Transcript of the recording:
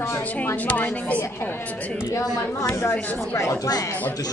Change learning support to You know, in my mind, I've this great plan. I've just.